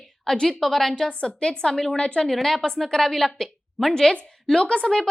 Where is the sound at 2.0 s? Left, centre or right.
Left.